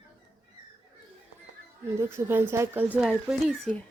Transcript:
Dakshubhai cycle જો આવી પડી છે.